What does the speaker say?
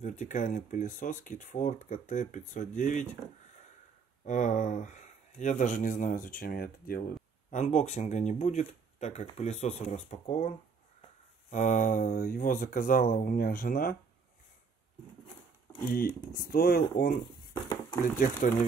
Вертикальный пылесос Kitfort KT509. Я даже не знаю, зачем я это делаю. Анбоксинга не будет, так как пылесос распакован. Его заказала у меня жена. И стоил он, для тех, кто не